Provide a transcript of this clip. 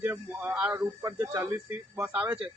જે આ રૂટ પર જે 40 બસ આવે છે.